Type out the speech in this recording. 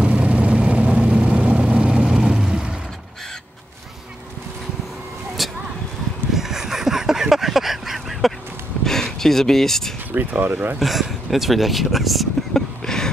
She's a beast. It's retarded, right? It's ridiculous.